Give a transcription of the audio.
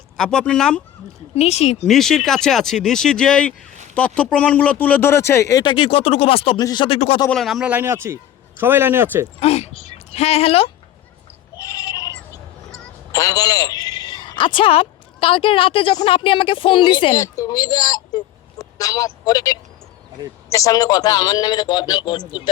আপু, আপনার নাম? নিশি। নিশির কাছে আছি। নিশি যেই তথ্য প্রমাণগুলো তুলে ধরেছে, এটা কি কতটুকু বাস্তব? নিশির সাথে একটু কথা বলেন, আমরা লাইনে আছি, সবাই লাইনে আছে। হ্যাঁ, হ্যালো। হ্যাঁ, বলো। আচ্ছা, কালকে রাতে যখন আপনি আমাকে ফোন দিছেন, তুমি তো নামাজ পড়ে সামনে কথা, আমার নামে তো বদনাম করতে।